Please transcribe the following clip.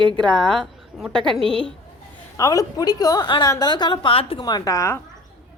கேட்குறா முட்டைக்கண்ணி. அவளுக்கு பிடிக்கும், ஆனால் அந்தளவுக்கு அவளை பார்த்துக்க மாட்டா.